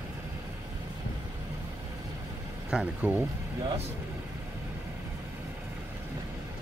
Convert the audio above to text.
Kind of cool. Yes.